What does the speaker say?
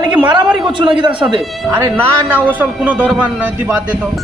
কি মারামারি করছো নাকি তার সাথে? আরে না না, ওসব কোনো দরকার নয়, তুই বাদ দে তো।